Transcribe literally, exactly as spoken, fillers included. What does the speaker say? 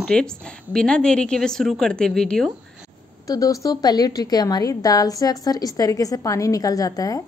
Tips. बिना देरी के वे शुरू करते वीडियो। तो दोस्तों पहली ट्रिक है हमारी, दाल से अक्सर इस तरीके से पानी निकल जाता है।